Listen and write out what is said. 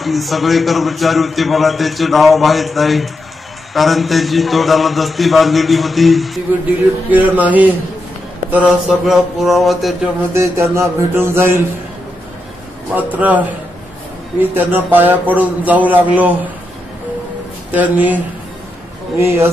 सगळे कर्मचारी होते, मला त्याचे नाव माहीत नाही, कारण त्यांची तोंडाला दस्ती बांधलेली होती. मी डिलीट केलं नाही तर सगळा पुरावा त्याच्यामध्ये त्यांना भेटून जाईल. मात्र मी त्यांना पाया पडून जाऊ लागलो. त्यांनी मी.